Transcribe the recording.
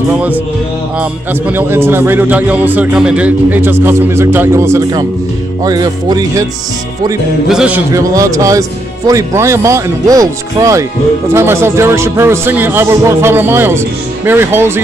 Well as Espanol Internet Radio.yolosite.com and hsclassicalmusic.yolosite.com. All right, we have 40 hits, 40 positions. We have a lot of ties. 40, Brian Martin, Wolves, Cry. The time myself, Derek Shapiro singing I Would Walk 500 Miles. Mary Halsey.